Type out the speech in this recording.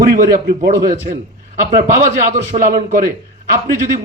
পরিবারে আপনি বড় হয়েছেন, আপনার বাবা যে আদর্শ লালন করে, আপনি যদি